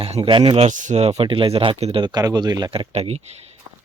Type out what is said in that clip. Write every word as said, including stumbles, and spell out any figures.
ಗ್ರ್ಯಾನ್ಯುಲರ್ಸ್ fertiliser ಹಾಕಿದರೆ ಅದು ಕರಗೋದು ಇಲ್ಲ ಕರೆಕ್ಟಾಗಿ.